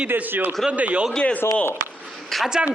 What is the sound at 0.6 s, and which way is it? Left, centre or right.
Speech, right.